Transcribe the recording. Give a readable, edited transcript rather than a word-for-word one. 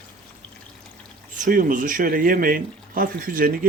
Suyumuzu şöyle yemeğin hafif üzerini.